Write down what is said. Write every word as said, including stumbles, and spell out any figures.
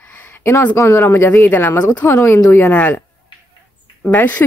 Én azt gondolom, hogy a védelem az otthonról induljon el, belső.